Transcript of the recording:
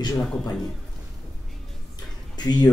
Et je l'accompagnais. Puis